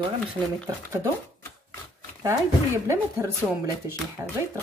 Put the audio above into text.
غير نخليهم يترقدوا تا يديروا بلا ما تهرسوهم بلا حتى شي حاجة.